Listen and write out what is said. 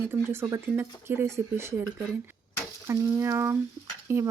तुमच्यासोबत ही नक्की recipe share करेन. आणि हे.